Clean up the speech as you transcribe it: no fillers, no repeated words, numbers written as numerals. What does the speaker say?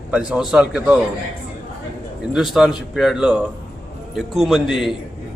10 సంవత్సరాల క్రితం హిందుస్థాన్ షిప్ యార్డ్లో ఎక్కువ మంది